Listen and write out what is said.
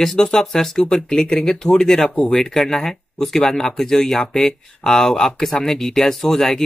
जैसे दोस्तों आप सर्च के ऊपर क्लिक करेंगे, थोड़ी देर आपको वेट करना है। उसके बाद में आपके जो यहाँ पे आपके सामने डिटेल्स हो जाएगी।